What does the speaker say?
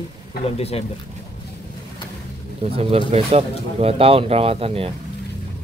Bulan Desember. Desember besok 2 tahun rawatannya.